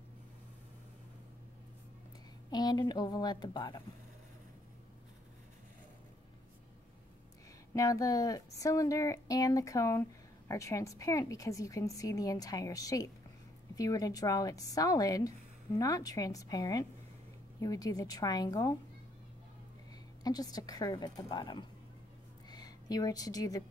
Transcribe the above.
and an oval at the bottom. Now the cylinder and the cone are transparent because you can see the entire shape. If you were to draw it solid, not transparent, you would do the triangle and just a curve at the bottom. If you were to do the